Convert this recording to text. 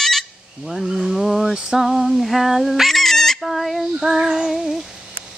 One more song, hallelujah, by and by.